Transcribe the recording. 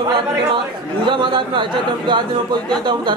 पूजा माता।